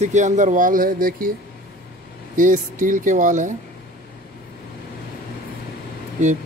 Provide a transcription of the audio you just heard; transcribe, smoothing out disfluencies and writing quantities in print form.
के अंदर वाल है, देखिए ये स्टील के वाल है। ये।